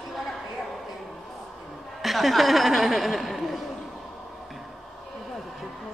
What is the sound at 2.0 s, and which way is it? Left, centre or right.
Speech, centre.